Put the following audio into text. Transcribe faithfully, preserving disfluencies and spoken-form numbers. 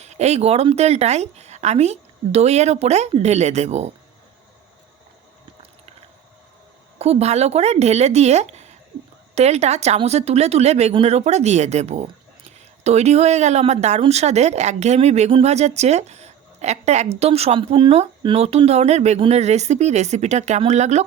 এই গরম তেলটাই আমি দইয়ের ওপরে ঢেলে দেব। খুব ভালো করে ঢেলে দিয়ে তেলটা চামচে তুলে তুলে বেগুনের ওপরে দিয়ে দেব। তৈরি হয়ে গেল আমার দারুণ স্বাদের একঘেয়েমি বেগুন ভাজার চেয়ে একটা একদম সম্পূর্ণ নতুন ধরনের বেগুনের রেসিপি। রেসিপিটা কেমন লাগলো?